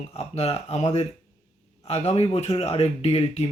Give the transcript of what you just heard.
আপনারা আমাদের আগামী বছরের RFDL team.